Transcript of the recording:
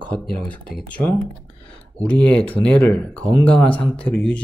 것이라고 해석되겠죠. 우리의 두뇌를 건강한 상태로 유지.